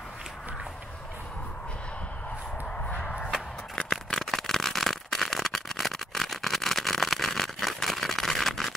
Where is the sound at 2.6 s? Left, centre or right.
Left.